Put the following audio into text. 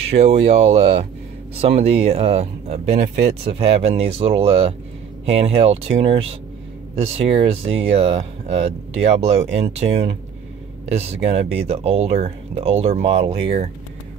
Show y'all some of the benefits of having these little handheld tuners. This here is the Diablo Entune. This is going to be the older model here.